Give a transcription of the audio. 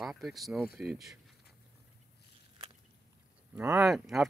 Tropic Snowpeach. All right, have